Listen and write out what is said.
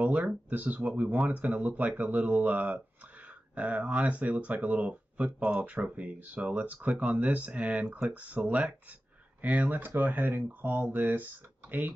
This is what we want. It's going to look like a little, honestly, it looks like a little football trophy. So let's click on this and click select. And let's go ahead and call this